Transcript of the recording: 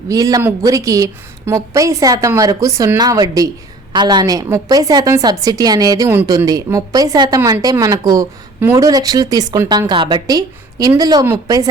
వీళ్ళ ముగ్గురికి 30% వరకు సున్నా వడ్డీ, అలానే 30% సబ్సిడీ అనేది ఉంటుంది. 30% అంటే మనకు 3 లక్షలు తీసుకుంటాం కాబట్టి ఇందులో 30%